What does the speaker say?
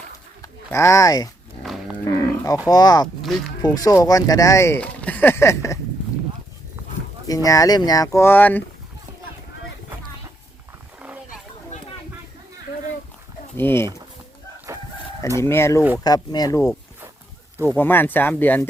ไป เอาคอกหรือผูกโซ่ก่อนก็ได้ กินหญ้าเล่มหญ้าก่อน นี่ อันนี้แม่ลูกครับ แม่ลูก ลูกประมาณ 3 เดือน